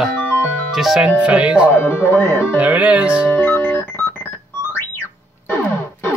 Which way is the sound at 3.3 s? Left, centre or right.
Left.